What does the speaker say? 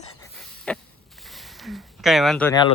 કઈ વાંધો નહીં, હાલો.